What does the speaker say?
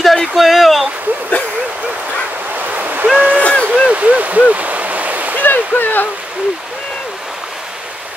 기다릴 거예요. 기다릴 거야.